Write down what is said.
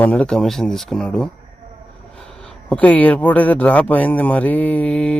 200 commission తీసుకున్నాడు. Okay, airport అయితే drop అయింది మరి.